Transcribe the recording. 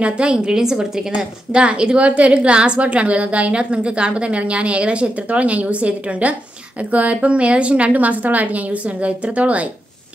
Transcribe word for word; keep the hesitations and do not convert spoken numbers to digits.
ഇതിനകത്ത് ഇൻഗ്രീഡിയൻസ് കൊടുത്തിരിക്കുന്നത്. ഇതാ ഇതുപോലത്തെ ഒരു ഗ്ലാസ് ബോട്ടിലാണ് വരുന്നത്. അതിനകത്ത് നിങ്ങൾക്ക് കാണുമ്പോൾ തന്നെ ഞാൻ ഏകദേശം എത്രത്തോളം ഞാൻ യൂസ് ചെയ്തിട്ടുണ്ട്. ഇപ്പം ഏകദേശം രണ്ട് മാസത്തോളമായിട്ട് ഞാൻ യൂസ് ചെയ്യുന്നത് ഇത്രത്തോളമായി.